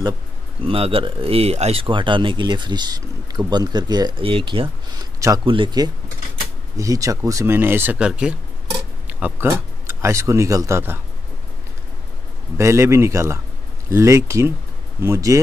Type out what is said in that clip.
मतलब अगर ये आइस को हटाने के लिए फ्रिज को बंद करके ये किया, चाकू लेके, यही चाकू से मैंने ऐसा करके आपका आइस को निकलता था, पहले भी निकाला, लेकिन मुझे।